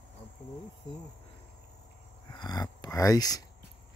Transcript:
Pulou em cima. Rapaz.